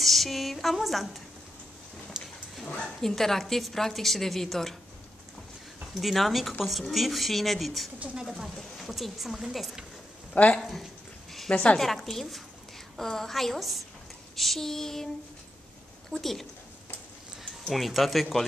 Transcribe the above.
Și amuzant. Interactiv, practic și de viitor. Dinamic, constructiv și inedit. Treceți mai departe, puțin, să mă gândesc. Mesajul. Interactiv, haios și util. Unitate,